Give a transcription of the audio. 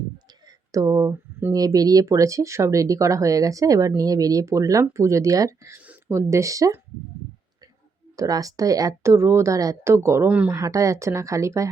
তো নিয়ে বেরিয়ে পড়েছি, সব রেডি করা হয়ে গেছে। এবার নিয়ে বেরিয়ে পড়লাম পুজো দেওয়ার উদ্দেশ্যে। তো রাস্তায় এত রোদ আর এত গরম, হাঁটা যাচ্ছে না, খালি পায়ে।